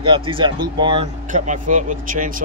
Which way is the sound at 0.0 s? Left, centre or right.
Centre.